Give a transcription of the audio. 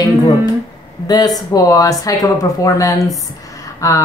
Group. This was heck of a performance.